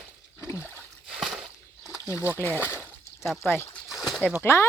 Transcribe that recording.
นี่บวกแรก จับไป ได้บักหลา